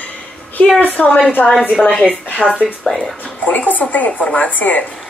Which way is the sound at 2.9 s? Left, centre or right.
Left.